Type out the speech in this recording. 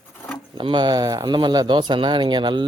நம்ம அந்த மாதிரிலாம் தோசைன்னா நீங்கள் நல்லா.